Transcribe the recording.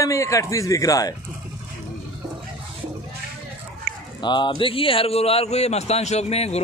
में ये cut piece बिक रहा है। आप देखिए हर गुरुवार को ये मस्तान चौक में।